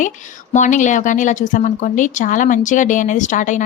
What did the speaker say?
Morning లేవగానే ఇలా చూసామనుకోండి, చాలా మంచిగా డే అనేది స్టార్ట్ అయిన.